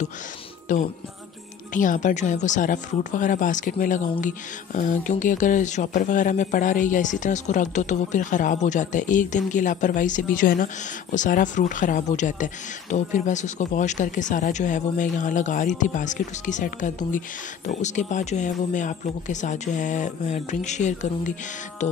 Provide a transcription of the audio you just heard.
तो यहाँ पर जो है वो सारा फ्रूट वगैरह बास्केट में लगाऊंगी, क्योंकि अगर शॉपर वगैरह में पड़ा रहे या इसी तरह उसको रख दो तो वो फिर ख़राब हो जाता है। एक दिन की लापरवाही से भी जो है ना वो सारा फ्रूट ख़राब हो जाता है। तो फिर बस उसको वॉश करके सारा जो है वो मैं यहाँ लगा रही थी, बास्केट उसकी सेट कर दूँगी। तो उसके बाद जो है वो मैं आप लोगों के साथ जो है ड्रिंक शेयर करूँगी। तो।